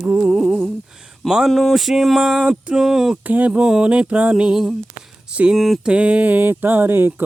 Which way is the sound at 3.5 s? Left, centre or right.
Centre.